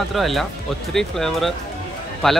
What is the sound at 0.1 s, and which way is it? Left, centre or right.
Speech, centre.